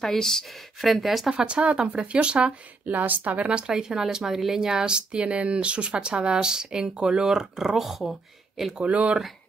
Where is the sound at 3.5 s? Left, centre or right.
Right; by 8.1 s centre.